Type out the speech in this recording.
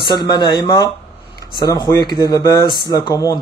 سلمى نعيمه، سلام خويا، كي داير؟ لاباس؟ La commande.